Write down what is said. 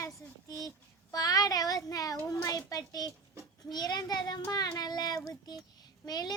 சுத்தி பாட வந்த உம்மை பற்றி இறந்ததம்மா நல்ல புத்தி. மெழு.